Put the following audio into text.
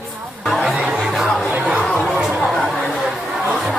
ไม่ได้เอ่ยนามได้กล่าวขอบคุณ